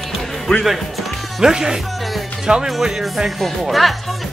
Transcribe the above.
What do you think? Nikki, tell me what you're thankful for. Not.